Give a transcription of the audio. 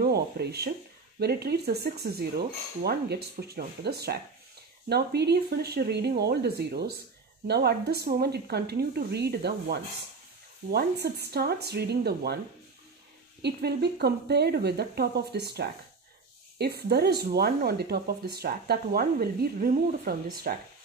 No operation. When it reaches the 6 0, 1 gets pushed onto the stack. Now PDA finished reading all the zeros. Now at this moment it continues to read the ones. Once it starts reading the 1, it will be compared with the top of the stack. If there is 1 on the top of the stack, that 1 will be removed from the stack.